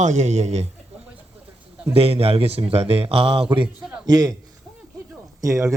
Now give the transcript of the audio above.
예. 네, 알겠습니다. 네. 아, 그래. 예. 예, 알겠습니다.